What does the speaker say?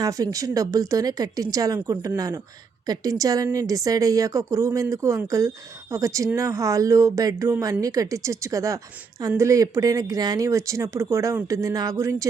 నా పెన్షన్ డబ్బులతోనే కట్టించాలనుకుంటున్నాను. కట్టించాలని డిసైడ్ అయ్యాక ఒక రూమ్ ఎందుకు అంకుల్? ఒక చిన్న హాలు, బెడ్రూమ్ అన్నీ కట్టించవచ్చు కదా. అందులో ఎప్పుడైనా జ్ఞాని వచ్చినప్పుడు కూడా ఉంటుంది. నా గురించి.